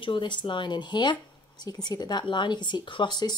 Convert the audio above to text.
Draw this line in here. So you can see that that line, you can see it crosses.